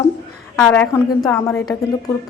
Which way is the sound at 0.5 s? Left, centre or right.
Centre.